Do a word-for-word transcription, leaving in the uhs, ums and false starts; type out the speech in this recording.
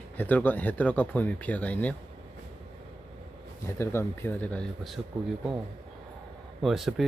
헤테로가, 헤테로카폼이 피어가 있네요. 헤테로카폼이 피어가 가지고 석국이고, 어, 스피.